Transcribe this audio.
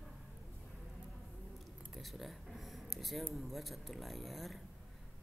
Oke, sudah. Jadi saya membuat satu layar.